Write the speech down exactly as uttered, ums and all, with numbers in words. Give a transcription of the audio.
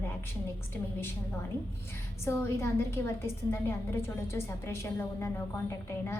Action next మీ విషయంలో అని. So ఇది అందరికీ వర్తిస్తుందండి, అందరూ చూడొచ్చు. సెపరేషన్లో ఉన్న, నో కాంటాక్ట్ అయినా.